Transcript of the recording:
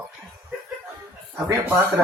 அப்படியே பார்க்குற.